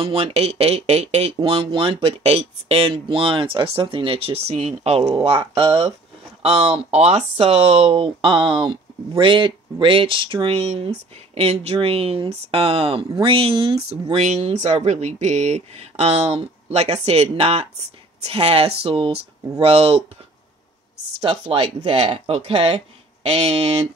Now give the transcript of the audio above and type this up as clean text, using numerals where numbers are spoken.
1188, 8811, but eights and ones are something that you're seeing a lot of. Also, red strings in dreams, rings are really big. Like I said, knots, tassels, rope, stuff like that. Okay. And